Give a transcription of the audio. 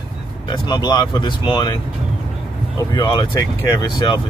That's my blog for this morning. Hope you all are taking care of yourself.